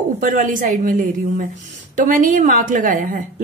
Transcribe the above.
ऊपर वाली साइड में ले रही हूँ मैं। तो मैंने ये मार्क लगाया है।